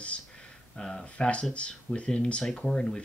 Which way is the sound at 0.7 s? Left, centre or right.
Centre.